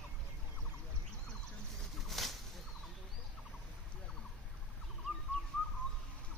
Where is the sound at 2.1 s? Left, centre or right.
Centre.